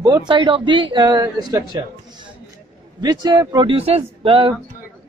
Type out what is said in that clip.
Both side of the structure, which produces the